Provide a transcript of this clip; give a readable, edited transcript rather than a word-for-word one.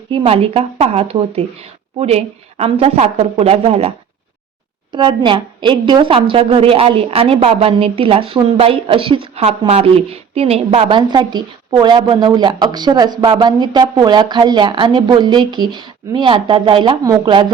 ही मालिका पाहत होते. पुढे आमचा साखरपुडा झाला. प्रज्ञा एक दिवस आमच्या घरी आली आणि बाबांनी तिला सूनबाई अशीच हाक मारली. तिने बाबांसाठी पोळ्या बनवल्या. अक्षरशः बाबांनी त्या पोळ्या खाल्ल्या आणि बोलले की मी आता जायला मोकळा.